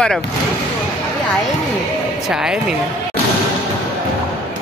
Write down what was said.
अभी आए नहीं। अच्छा आए नहीं।